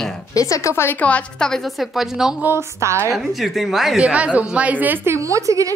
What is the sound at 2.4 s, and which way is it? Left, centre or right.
Speech, right.